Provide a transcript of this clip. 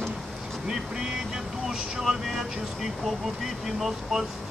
Не прииде душ человеческих погубити, но спасти.